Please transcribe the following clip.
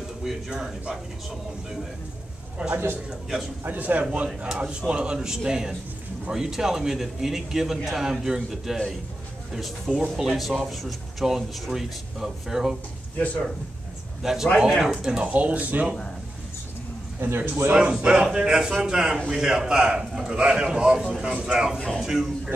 That we adjourn if I could get someone to do that. Yes, sir. I just have one, I just want to understand, are you telling me that any given time during the day, there's four police officers patrolling the streets of Fairhope? Yes, sir. Right That's all now. In the whole city? And there are 12 in Well, at some time we have five, because I have an officer comes out from 2.